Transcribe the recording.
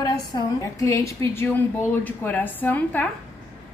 Coração. A cliente pediu um bolo de coração, tá?